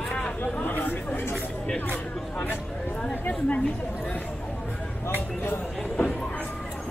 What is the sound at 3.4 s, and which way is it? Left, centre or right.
Chatter, left.